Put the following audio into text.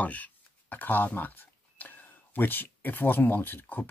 Was a card mat, which if wasn't wanted could